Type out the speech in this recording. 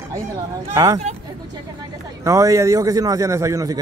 Ahí se la bajaba. ¿Ah? Escuché que no hay desayuno. No, ella dijo que si no hacían desayuno, sí que.